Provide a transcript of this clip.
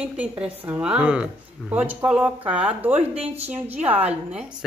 Quem tem pressão alta, pode colocar 2 dentinhos de alho, né?